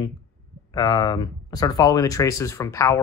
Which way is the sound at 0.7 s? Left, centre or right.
Centre.